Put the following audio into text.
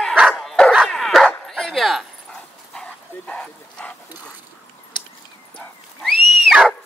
Allez, bien. C'est bien, c'est bien, c'est bien.